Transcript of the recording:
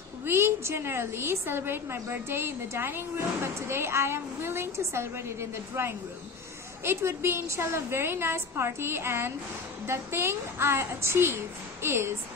We generally celebrate my birthday in the dining room, but today I am willing to celebrate it in the drawing room. It would be inshallah very nice party, and the thing I achieve is